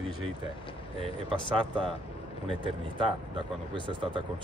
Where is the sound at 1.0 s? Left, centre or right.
Centre.